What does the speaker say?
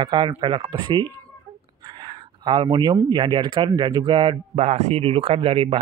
Menggunakan velg besi aluminium yang dihadirkan dan juga bahasi dudukan dari bahan.